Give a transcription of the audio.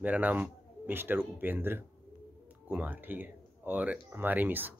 मेरा नाम मिस्टर उपेंद्र कुमार, ठीक है, और हमारी मिस।